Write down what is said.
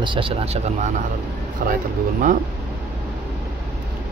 الشاشة الآن شغال معنا على خرائط ال Google Map.